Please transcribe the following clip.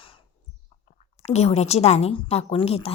घेवड्याचे दाणे टाकून घेत आहे.